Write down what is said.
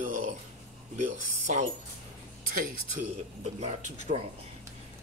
Little salt taste to it, but not too strong.